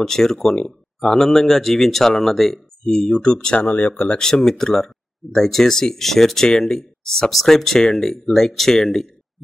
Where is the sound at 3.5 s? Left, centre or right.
Left.